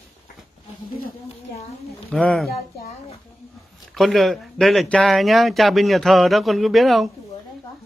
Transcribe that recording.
À. Con đây là cha nhá, cha bên nhà thờ đó, con có biết không?